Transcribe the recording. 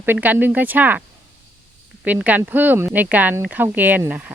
เป็นการดึงกระชาก เป็นการเพิ่มในการเข้าแกนนะคะ